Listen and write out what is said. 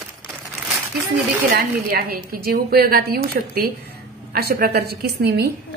किसनी देखील आणलेली आहे की जी उपयोगात येऊ शकते अशा प्रकारची किसनी मी.